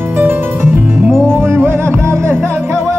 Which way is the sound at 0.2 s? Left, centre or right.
Right.